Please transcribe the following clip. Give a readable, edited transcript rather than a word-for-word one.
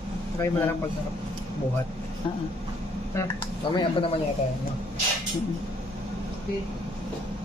Try mo na lang pag nakabuhat. Oo. Ha? Mamaya pa naman yata yan, no? Mm. Okay.